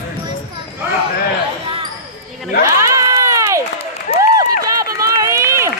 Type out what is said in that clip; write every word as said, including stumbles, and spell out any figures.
Nice! Woo! Good job, Amari!